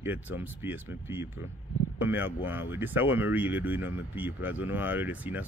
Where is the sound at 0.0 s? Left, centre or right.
Centre.